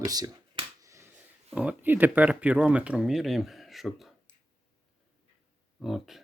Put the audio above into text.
От, і тепер пірометром міряємо, щоб от.